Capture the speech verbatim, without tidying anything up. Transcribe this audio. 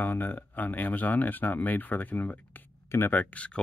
On, uh, on Amazon. It's not made for the Knipex.